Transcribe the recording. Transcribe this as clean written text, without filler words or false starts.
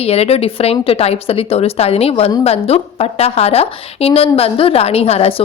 ಎರಡು ಡಿಫ್ರೆಂಟ್ ಟೈಪ್ಸಲ್ಲಿ ತೋರಿಸ್ತಾ ಇದ್ದೀನಿ. ಒಂದು ಬಂದು ಪಟ್ಟಹಾರ, ಇನ್ನೊಂದು ಬಂದು ರಾಣಿ ಹಾರ. ಸೊ